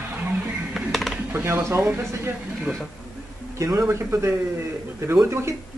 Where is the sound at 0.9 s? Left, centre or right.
Centre.